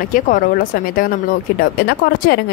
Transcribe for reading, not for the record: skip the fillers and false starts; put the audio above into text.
കുറവുള്ള സമയത്തൊക്കെ നമ്മൾ നോക്കിയിട്ടുണ്ടാവും. എന്നാൽ കുറച്ച് നേരം.